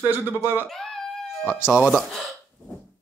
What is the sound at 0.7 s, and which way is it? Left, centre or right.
Speech, centre.